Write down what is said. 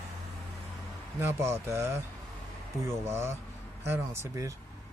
Nə badə bu yola hər hansı bir.